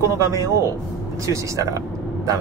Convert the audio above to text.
この画面を注視したらダメ。